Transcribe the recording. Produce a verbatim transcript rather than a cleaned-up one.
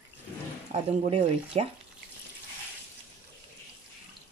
അതും കൂടി ഒഴിക്കുക.